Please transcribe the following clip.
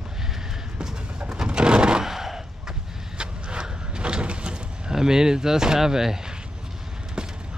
I mean, it does have a